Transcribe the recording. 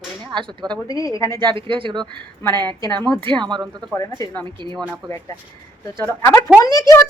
আর সত্যি কথা বলতে কি, এখানে যা বিক্রি হয় সেগুলো মানে কেনার মধ্যে আমার অন্তত পড়ে না, সেজন্য আমি কিনিও না খুব একটা। তো চলো, আবার ফোন নিয়ে কি হচ্ছে?